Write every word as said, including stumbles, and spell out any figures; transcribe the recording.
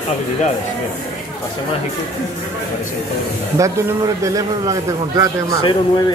Habilidades, mira, pase mágico, aparece en todos lados. Da tu número de teléfono para que te contraten más. cero nueve.